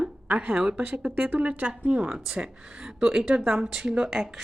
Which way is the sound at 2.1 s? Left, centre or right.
Centre.